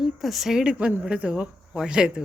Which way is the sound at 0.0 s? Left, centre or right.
Centre.